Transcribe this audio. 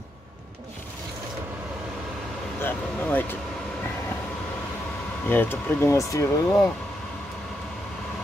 Так, давайте я это продемонстрирую вам.